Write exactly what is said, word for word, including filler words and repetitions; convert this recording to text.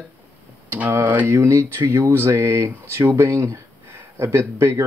Uh, you need to use a tubing a bit bigger.